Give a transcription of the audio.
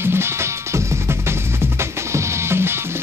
(no speech)